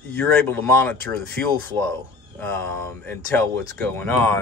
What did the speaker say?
You're able to monitor the fuel flow and tell what's going on.